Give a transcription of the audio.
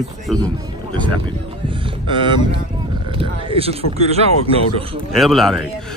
Te doen. Het is echt niet. Is het voor Curaçao ook nodig? Heel belangrijk.